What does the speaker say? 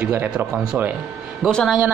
Juga retro console ya. Gak usah nanya.